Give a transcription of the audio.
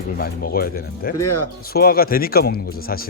많이 먹어야 되는데 그래야 소화가 되니까 먹는 거죠, 사실.